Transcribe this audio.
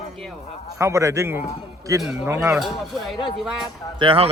เฮาบ่ได้ดึงกินของเฮานะ ผู้ใดเด้อสิว่า แต่เฮา